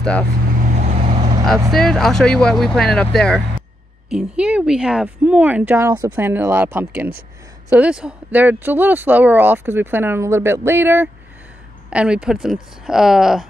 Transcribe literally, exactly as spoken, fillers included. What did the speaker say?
Stuff. Upstairs, I'll show you what we planted up there. In here we have more, and John also planted a lot of pumpkins. So this, they're it's a little slower off because we planted them a little bit later, and we put some uh,